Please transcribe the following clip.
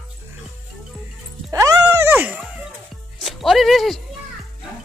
अरे रे।